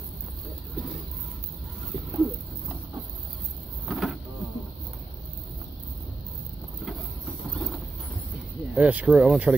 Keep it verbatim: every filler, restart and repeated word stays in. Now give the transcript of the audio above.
Yeah, screw it. I'm gonna try to.